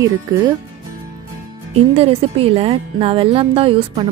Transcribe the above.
இருக்குது. இந்த ரெசிப்பியில் நான் வெல்லம் தான் யூஸ் பண்ண.